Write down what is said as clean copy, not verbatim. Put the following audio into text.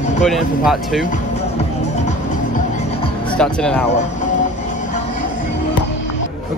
Going in for part two. Starts in an hour.